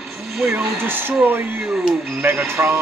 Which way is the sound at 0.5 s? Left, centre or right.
Right.